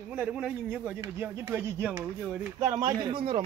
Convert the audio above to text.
Ŋunɛ nyiŋ nyieth kɔ ji̱n jiɛŋ, ji̱n tuɛ ji̱ jiɛŋ wä ji̱ wä di. Gar ma ji̱ lunh rɔ.